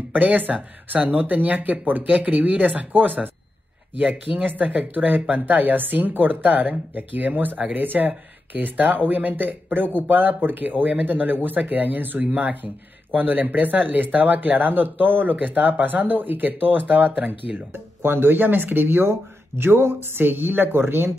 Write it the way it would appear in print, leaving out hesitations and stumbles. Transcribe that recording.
Empresa, o sea, no tenías que por qué escribir esas cosas. Y aquí en estas capturas de pantalla, sin cortar, y aquí vemos a Grecia que está obviamente preocupada porque obviamente no le gusta que dañen su imagen, cuando la empresa le estaba aclarando todo lo que estaba pasando y que todo estaba tranquilo. Cuando ella me escribió, yo seguí la corriente.